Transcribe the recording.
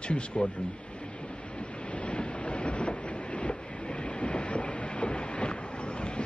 2 Squadron.